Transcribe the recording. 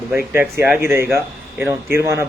Bike taxi ಆಗಿದೆ. ಈಗ ಏನೋ ಒಂದು ತೀರ್ಮಾನ.